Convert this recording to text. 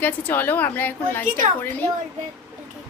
ঠিক আছে, চলো আমরা এখন লাঞ্চটা করে নিই।